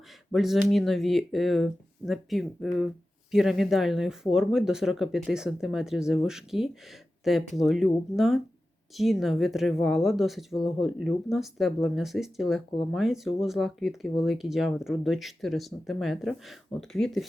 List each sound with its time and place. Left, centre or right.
0.3 s speech: centre